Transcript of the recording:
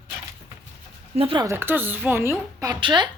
Naprawdę, ktoś dzwonił, patrzę.